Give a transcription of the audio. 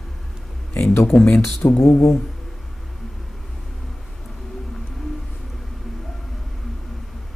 Em documentos do Google.